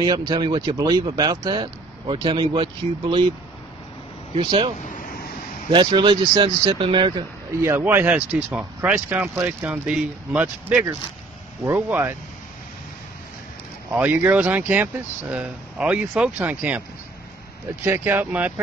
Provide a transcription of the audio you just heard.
Me up and tell me what you believe about that, or tell me what you believe yourself. That's religious censorship in America. Yeah, White Hat's too small. Christ Complex gonna be much bigger worldwide. All you girls on campus, all you folks on campus, check out my